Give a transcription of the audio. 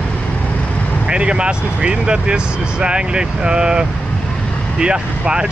Einigermaßen Frieden dort ist, ist eigentlich eher falsch.